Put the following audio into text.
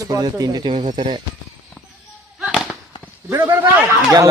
পর্যন্ত তিনটে টিমের ভেতরে গেল।